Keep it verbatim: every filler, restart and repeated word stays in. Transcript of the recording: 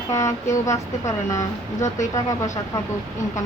একা কেউ বাঁচতে পারে না, যতই টাকা পয়সা থাকুক, ইনকাম।